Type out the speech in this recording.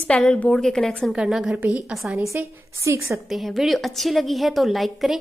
Panel board के connection करना घर पे ही आसानी से सीख सकते हैं। वीडियो अच्छी लगी है तो लाइक करें।